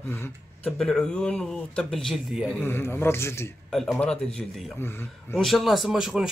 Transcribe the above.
طب العيون وطب الجلدي، يعني الأمراض الجلدية. الأمراض الجلدية. وان شاء الله سما شغل.